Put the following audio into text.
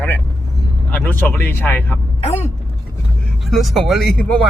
ครับเนี่ย อนุสาวรีย์ชัยครับ เอ้า อนุสาวรีย์เมื่อวาน